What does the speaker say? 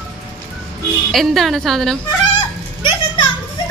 എന്താണ് സാധനം?